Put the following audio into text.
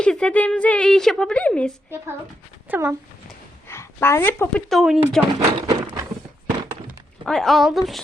İstediğimizi iyi yapabilir miyiz? Yapalım. Tamam. Ben de Popit'te oynayacağım. Ay aldım.